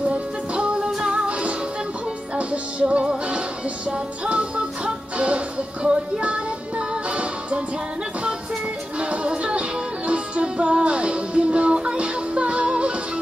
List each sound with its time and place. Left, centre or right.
0.7 s music: centre
2.3 s music: right
4.3 s music: right
9.1 s music: right